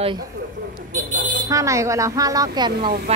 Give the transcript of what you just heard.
Hoa này gọi là hoa loa kèn màu vàng.